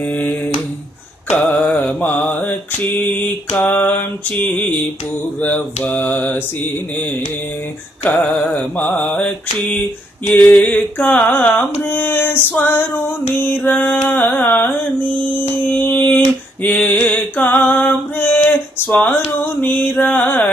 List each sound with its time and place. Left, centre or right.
0.0 s carnatic music: left
1.3 s mantra: centre
3.6 s carnatic music: left
14.1 s music: left